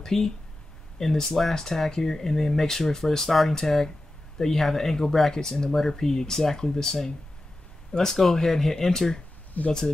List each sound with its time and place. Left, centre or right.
0.0 s speech: centre